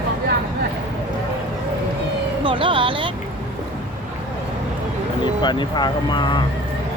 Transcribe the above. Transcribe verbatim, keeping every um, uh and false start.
หมดแล้วเหรอเล็ก อันนี้ปานิพาก็มา